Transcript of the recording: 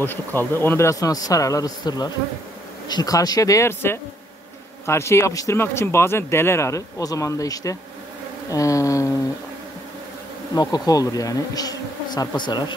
Boşluk kaldı. Onu biraz sonra sararlar, ısıtırlar. Şimdi karşıya değerse, karşıya yapıştırmak için bazen deler arı. O zaman da işte mokoko olur yani. İş sarpa sarar.